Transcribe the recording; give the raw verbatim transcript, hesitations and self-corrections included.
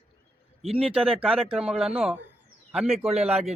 ಇನ್ನಿತರೆ ಕಾರ್ಯಕ್ರಮಗಳನ್ನು ಹಮ್ಮಿಕೊಳ್ಳಲಾಗಿದೆ.